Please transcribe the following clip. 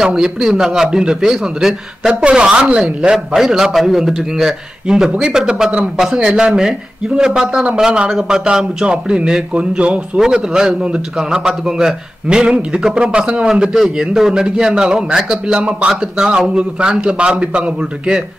அவங்க எப்படி இருந்தாங்க அப்படின்ற ஃபேஸ் வந்துட்டு தற்போது ஆன்லைன்ல வைரலா பரவி வந்துட்டு இருக்குங்க. இந்த புகைப்படத்தை பார்த்த நம்ம பசங்க எல்லாமே இவங்களை பார்த்தா நம்மளாம் நாடகம் பார்த்த ஆரம்பிச்சோம் அப்படின்னு கொஞ்சம் சோகத்துல தான் இருந்து வந்துட்டு இருக்காங்கன்னா பாத்துக்கோங்க. மேலும் இதுக்கப்புறம் பசங்க வந்துட்டு எந்த ஒரு நடிகையா இருந்தாலும் மேக்கப் இல்லாம பார்த்துட்டு தான் அவங்களுக்கு ஃபேன் கிளப் ஆரம்பிப்பாங்க போல் இருக்கே.